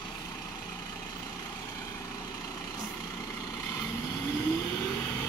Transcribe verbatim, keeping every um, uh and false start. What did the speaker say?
(no speech)